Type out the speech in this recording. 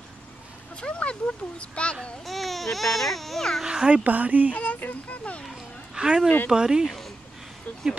I think my boo-boo is better. Is it better? Yeah. Hi, buddy. It doesn't hurt anymore. Hi, little buddy. You